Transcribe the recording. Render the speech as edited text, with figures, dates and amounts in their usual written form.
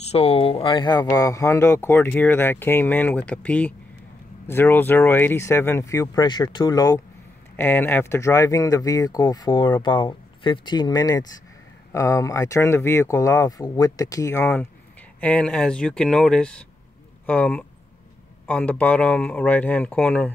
So I have a Honda Accord here that came in with a P0087 fuel pressure too low, and after driving the vehicle for about 15 minutes, I turned the vehicle off with the key on, and as you can notice, on the bottom right hand corner.